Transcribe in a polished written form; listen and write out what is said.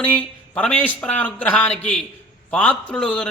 పరమేశ్వరానుగ్రహానికి పాత్రులు.